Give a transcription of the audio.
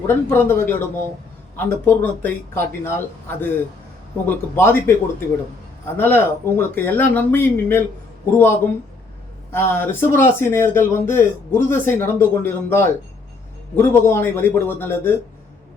உடன் பிறந்தவர்களிடமோ அந்த போர்க்குணத்தை காட்டினால் அது உங்களுக்கு பாதிப்பை கொடுத்துவிடும். அதனால் உங்களுக்கு எல்லா நன்மையும் இனிமேல் உருவாகும். ரிஷபராசி நேயர்கள் வந்து குருதசை நடந்து கொண்டிருந்தால் குரு பகவானை வழிபடுவது நல்லது.